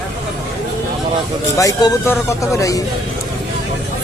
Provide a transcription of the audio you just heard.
ভাই, কবুতর কত করে?